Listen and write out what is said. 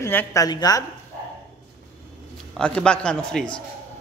Né, que tá ligado. Olha que bacana o freezer.